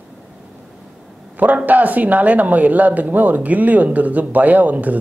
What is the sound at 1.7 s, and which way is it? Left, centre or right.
Speech, right.